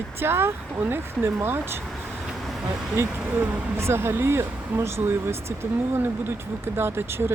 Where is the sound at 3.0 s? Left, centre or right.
Right.